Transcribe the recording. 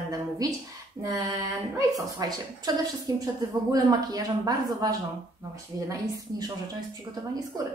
Będę mówić. No i co, słuchajcie, przede wszystkim przed w ogóle makijażem bardzo ważną, no właściwie najistotniejszą rzeczą jest przygotowanie skóry.